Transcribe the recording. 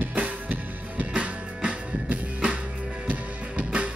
(no speech)